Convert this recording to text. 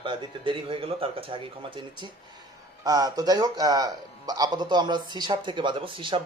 দিতে দেরি হয়ে গেল, তার কাছে আগেই ক্ষমা চেয়ে নিচ্ছি। তো যাই হোক, আপাতত আমরা সি শার্প থেকে বাজাবো। C sharp.